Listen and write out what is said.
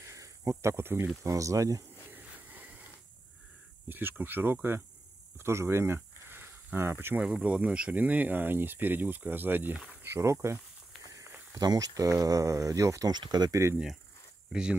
Вот так вот выглядит она сзади. Не слишком широкая, но в то же время, почему я выбрал одной ширины, а не спереди узкая, а сзади широкая? Потому что дело в том, что когда передняя резина